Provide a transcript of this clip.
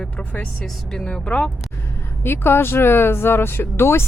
Професії собі не обрав. І каже зараз, що досі.